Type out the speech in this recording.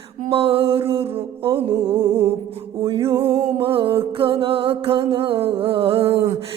Mağrur olup uyuma kana kana.